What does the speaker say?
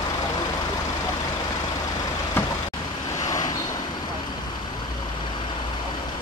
(no speech)